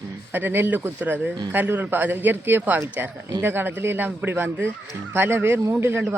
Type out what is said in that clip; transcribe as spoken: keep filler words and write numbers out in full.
மற்ற நெல் குத்துறது, கல்லூரல் பா அது இயற்கையை பாவிச்சார்கள். இந்த காலத்துல எல்லாம் இப்படி வந்து பல பேர் மூன்றில் ரெண்டு.